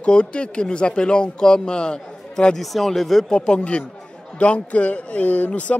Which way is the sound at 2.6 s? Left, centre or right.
Centre.